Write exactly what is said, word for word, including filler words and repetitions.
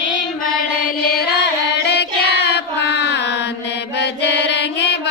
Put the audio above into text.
बड़ले रहड़ क्या पान बजरंग।